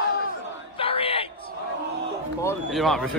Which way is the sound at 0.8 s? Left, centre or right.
Centre.